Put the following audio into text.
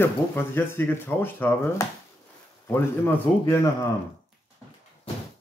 Book, was ich jetzt hier getauscht habe, wollte ich immer so gerne haben.